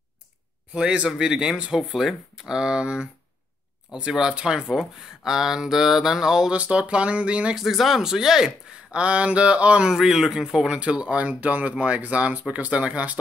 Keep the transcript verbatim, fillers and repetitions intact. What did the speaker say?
Play some video games, hopefully. Um, I'll see what I have time for. And uh, then I'll just start planning the next exam, so yay! And uh, I'm really looking forward until I'm done with my exams, because then I can start.